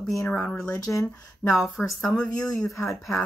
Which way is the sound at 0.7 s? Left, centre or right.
Left.